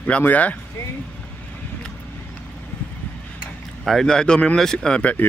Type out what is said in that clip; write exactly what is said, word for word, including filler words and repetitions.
E a mulher? Sim. Aí nós dormimos nesse campo aqui.